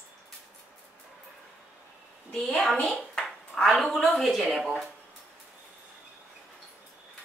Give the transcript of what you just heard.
দিয়ে আমি আলুগুলো ভেজে নেব।